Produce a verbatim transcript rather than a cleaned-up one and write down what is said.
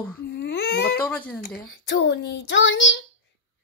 뭐가 떨어지는데요? 조니 조니.